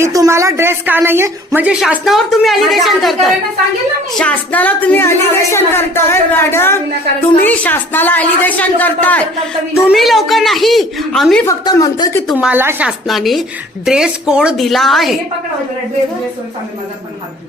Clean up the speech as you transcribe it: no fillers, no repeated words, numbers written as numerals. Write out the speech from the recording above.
की तुम्हाला ड्रेस का नाहीये? म्हणजे शासनावर तुम्ही अलिगेशन करताय. अधिकाऱ्यांना सांगेल ना मी. शासनाला तुम्ही अलिगेशन करताय मॅडम, तुम्ही शासनाला अलिगेशन करताय. तुम्ही लोक नाही, आम्ही फक्त म्हणतोय की तुम्हाला शासनाने ड्रेस कोड दिला आहे. हे पकडा जरा, ड्रेसवर चालू आहे माझा पण हात.